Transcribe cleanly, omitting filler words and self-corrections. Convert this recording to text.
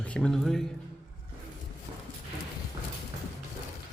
Хемінгуей.